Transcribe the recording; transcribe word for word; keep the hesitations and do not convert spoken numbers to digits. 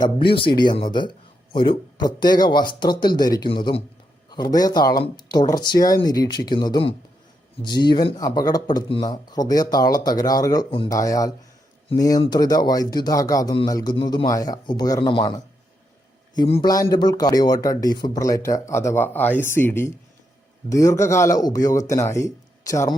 W C D എന്നത് ഒരു പ്രത്യേക വസ്ത്രത്തിൽ ധരിക്കുന്നതും ഹൃദയതാളം തുടർച്ചയായി നിരീക്ഷിക്കുന്നതും ജീവൻ അപകടപ്പെടുത്തുന്ന ഹൃദയതാള തകരാറുകൾ ഉണ്ടായാൽ നിയന്ത്രിത വൈദ്യുതാഘാതം നൽകുന്നതുമായ ഉപകരണമാണ്. Implantable cardioverter defibrillator അഥവാ I C D ദീർഘകാല ഉപയോഗത്തിനായി ചർമ്മ.